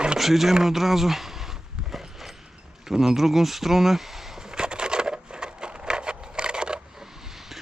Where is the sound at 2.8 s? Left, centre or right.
Centre.